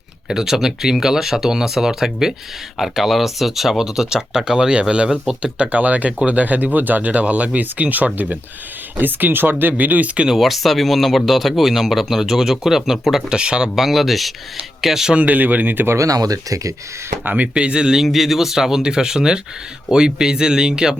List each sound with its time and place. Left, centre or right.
0.3 s speech: centre; by 10.2 s right
10.2 s speech: centre
13.4 s speech: centre
13.7 s speech: centre
15.1 s speech: right
17.2 s speech: right
17.5 s speech: right